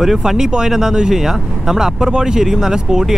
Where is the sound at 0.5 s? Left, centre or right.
Right.